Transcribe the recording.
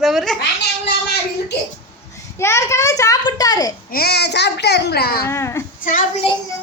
அவரு. வேணாங்களாமா இருக்கு. ஏற்கனவே சாப்பிட்டாரு. ஏன் சாப்பிட்டாருங்களா? ஆ. சாப்பிடலைன்னு.